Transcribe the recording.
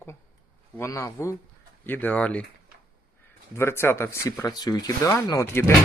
Вона в ідеалі. Дверцята всі працюють ідеально. От єдине.